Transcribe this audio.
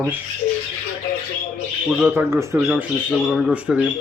Bu zaten göstereceğim şimdi size, buradan göstereyim.